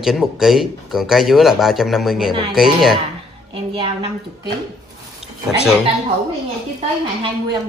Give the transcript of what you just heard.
Chín một ký, còn cái dưới là 350.000 một ký nha. Em giao 50 kg. Cả nhà tranh thủ đi nha, chứ tới ngày 20 âm.